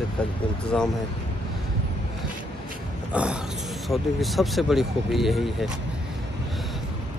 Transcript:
का इंतज़ाम है। सऊदी की सबसे बड़ी खूबी यही है।